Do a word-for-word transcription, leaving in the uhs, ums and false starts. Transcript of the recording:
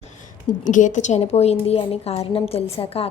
గీత చనిపోయింది అని కారణం తెలిసాక.